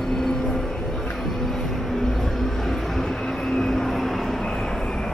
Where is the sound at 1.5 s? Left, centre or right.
Centre.